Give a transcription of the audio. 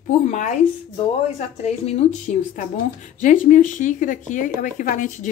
Por mais 2 a 3 minutinhos, tá bom? Gente, minha xícara aqui é o equivalente de